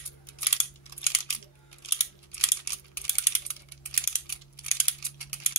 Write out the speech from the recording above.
(no speech)